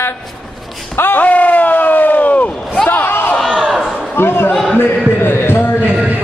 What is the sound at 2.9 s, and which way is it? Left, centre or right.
Slam, left.